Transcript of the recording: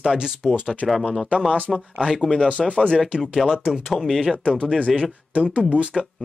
Está disposto a tirar uma nota máxima, a recomendação é fazer aquilo que ela tanto almeja, tanto deseja, tanto busca.